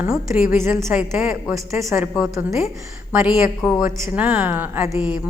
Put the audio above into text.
3 whistles అయితే వస్తే సరిపోతుంది. మరీ ఎక్కువ వచ్చినా అది.